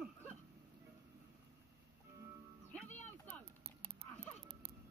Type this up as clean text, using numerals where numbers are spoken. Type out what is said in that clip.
Levioso!